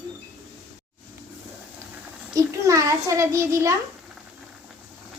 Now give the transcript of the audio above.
একটু নাড়াচাড়া দিয়ে দিলাম।